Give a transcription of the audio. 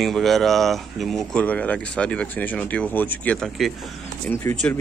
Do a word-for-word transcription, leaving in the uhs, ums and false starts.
वगैरह जो मुँहखुर वगैरह की सारी वैक्सीनेशन होती है वो हो चुकी है, ताकि इन फ्यूचर भी।